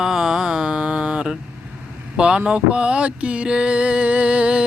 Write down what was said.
পান পাখি রে।